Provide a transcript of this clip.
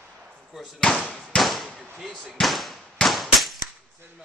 Of course, another thing is you can take your casing and set them